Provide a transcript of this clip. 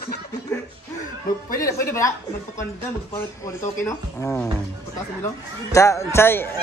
Pwede ba? Magpakan dito, magpalit okay no? Putasin mo lang. Chay.